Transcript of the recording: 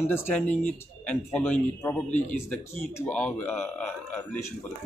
Understanding it and following it probably is the key to our relation for the future.